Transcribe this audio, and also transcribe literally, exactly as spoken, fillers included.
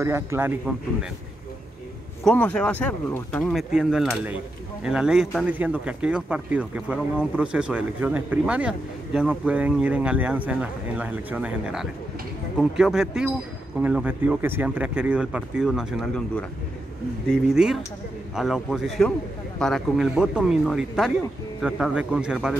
Clara y contundente. ¿Cómo se va a hacer? Lo están metiendo en la ley. En la ley están diciendo que aquellos partidos que fueron a un proceso de elecciones primarias ya no pueden ir en alianza en las, en las elecciones generales. ¿Con qué objetivo? Con el objetivo que siempre ha querido el Partido Nacional de Honduras: dividir a la oposición para con el voto minoritario tratar de conservar el